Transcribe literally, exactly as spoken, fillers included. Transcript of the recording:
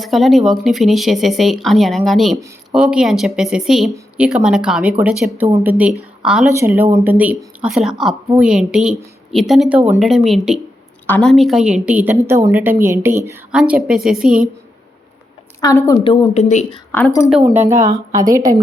కల్లా నీ వర్క్ని ఫినిష్ చేసేసేయ్ అని అనగానే ఓకే అని చెప్పేసేసి ఇక మన కావ్య కూడా చెప్తూ ఉంటుంది. ఆలోచనలో ఉంటుంది, అసలు అప్పు ఏంటి, ఇతనితో ఉండడం ఏంటి, అనామిక ఏంటి, ఇతనితో ఉండటం ఏంటి అని చెప్పేసేసి అనుకుంటూ ఉంటుంది. అనుకుంటూ ఉండగా అదే టైం.